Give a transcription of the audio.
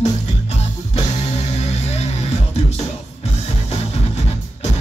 Looking out the bed. Love yourself.